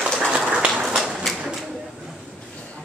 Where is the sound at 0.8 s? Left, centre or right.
Centre.